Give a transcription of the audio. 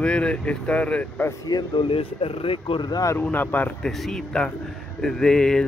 Poder estar haciéndoles recordar una partecita de